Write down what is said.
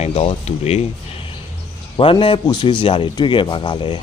သောသူတွေဝမ်းနည်းပူဆွေးစရာတွေတွေ့ခဲ့ပါကလည်း။